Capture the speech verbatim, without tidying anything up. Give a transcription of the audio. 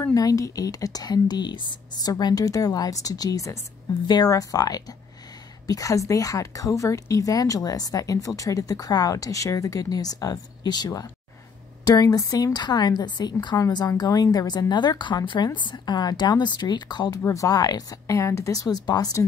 ninety-eight attendees surrendered their lives to Jesus, verified, because they had covert evangelists that infiltrated the crowd to share the good news of Yeshua. During the same time that SatanCon was ongoing, there was another conference uh, down the street called Revive, and this was Boston.